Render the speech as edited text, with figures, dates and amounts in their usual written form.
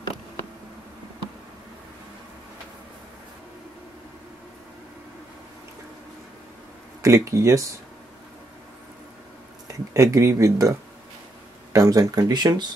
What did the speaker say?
Click yes, agree with the terms and conditions.